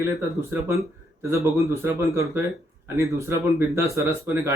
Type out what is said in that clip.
तर दुसरं पण त्याचं बघून दुसरा पण करतोय आणि दुसरा पण बिनधास्त सरसपणे गाडी.